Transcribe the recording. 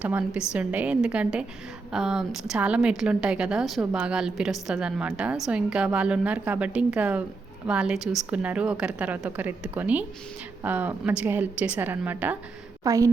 అనిపిస్తుండే, ఎందుకంటే చాలా మెట్లు ఉంటాయి కదా, సో బాగా అలిపిరి వస్తుంది అనమాట. సో ఇంకా వాళ్ళు ఉన్నారు కాబట్టి ఇంకా వాళ్ళే చూసుకున్నారు, ఒకరి తర్వాత ఒకరు ఎత్తుకొని మంచిగా హెల్ప్ చేశారనమాట. పైన.